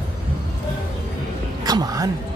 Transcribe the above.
Come on.